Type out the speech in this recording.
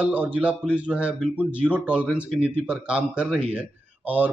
और जिला पुलिस जो है बिल्कुल जीरो टॉलरेंस की नीति पर काम कर रही है और।